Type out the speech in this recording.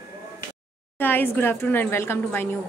Guys, good afternoon and welcome to my new.